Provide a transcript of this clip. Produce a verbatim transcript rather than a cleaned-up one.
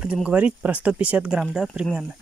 Будем говорить про сто пятьдесят грамм, да, примерно.